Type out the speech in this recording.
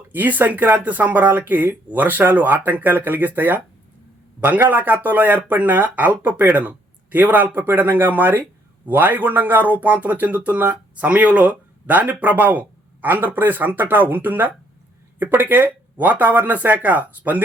ఈ సంక్రాంతి సంబరాలకి వర్షాలు ఆటంకాలు కలిగిస్తాయా? బంగాళాఖాతంలో ఏర్పడిన అల్పపీడనం తీవ్ర అల్పపీడనంగా మారి వాయుగుండంగా రూపాంతరం చెందుతున్న సమయంలో దాని ప్రభావం ఆంధ్రప్రదేశ్ అంతటా ఉంటుందా? ఇప్పటికే వాతావరణ శాఖ.